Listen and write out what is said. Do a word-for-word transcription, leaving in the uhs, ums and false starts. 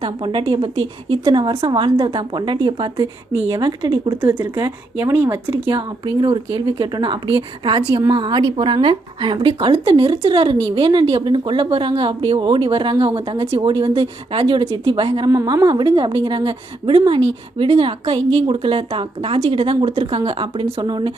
தான் பொண்டாட்டியை பற்றி இத்தனை வருஷம் வாழ்ந்த தான் பொண்டாட்டியை பார்த்து நீ எவன்கிட்டடி கொடுத்து வச்சிருக்க, எவனையும் வச்சிருக்கியா அப்படிங்கிற ஒரு கேள்வி கேட்டோன்னா அப்படியே ராஜி அம்மா ஆடி போகிறாங்க. அப்படியே கழுத்தை நெரிச்சிடறாரு, நீ வேணாண்டி அப்படின்னு கொல்ல போகிறாங்க. அப்படியே ஓடி வர்றாங்க அவங்க தங்கச்சி. ஓடி வந்து ராஜியோட சித்தி பயங்கரமாக மாமா விடுங்க அப்படிங்கிறாங்க. விடுமா நீ விடுங்க, அக்கா எங்கேயும் கொடுக்கல, தா ராஜிக்கிட்ட தான் கொடுத்துருக்காங்க அப்படின்னு சொன்னோடனே.